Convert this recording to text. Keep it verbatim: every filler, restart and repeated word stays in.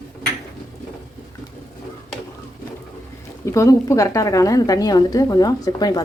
இப்போ வந்து உப்பு கரெக்டாக இருக்கான்னு இந்த தண்ணியை வந்துட்டு கொஞ்சம் செக் பண்ணி பார்த்து.